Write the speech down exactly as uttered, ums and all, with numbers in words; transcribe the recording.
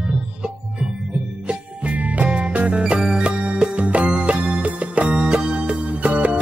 (no speech)